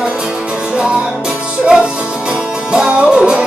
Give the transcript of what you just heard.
Desire, trust, power.